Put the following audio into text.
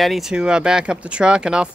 Daddy to back up the truck and off.